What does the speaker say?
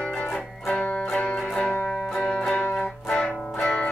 (no speech)